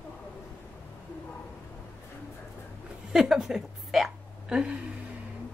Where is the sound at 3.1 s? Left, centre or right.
Centre.